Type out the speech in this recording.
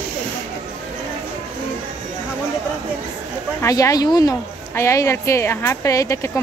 Jabón detrás de Allá hay uno. Allá hay del que, ajá, pero hay del que.